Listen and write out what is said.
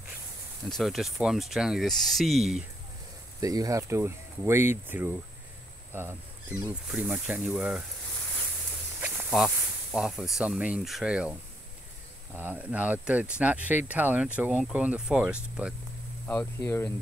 And so it just forms generally this sea that you have to wade through to move pretty much anywhere off of some main trail. Now it's not shade tolerant, so it won't grow in the forest, but out here in